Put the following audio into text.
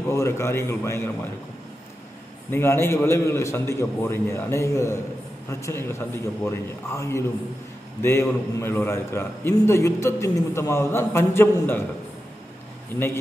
போகிற காரியங்கள் பயங்கரமாக இருக்கும். நீங்கள் அநேக விளைவுகளை சந்திக்க போகிறீங்க, அநேக பிரச்சனைகளை சந்திக்க போகிறீங்க. ஆகிலும் தேவன் உண்மையுள்ளவராக இருக்கிறார். இந்த யுத்தத்தின் நிமித்தமாக தான் பஞ்சம் உண்டாகிறது. இன்னைக்கு.